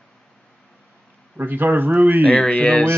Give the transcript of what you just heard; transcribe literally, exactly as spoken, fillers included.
Rookie card of Rui. There he is.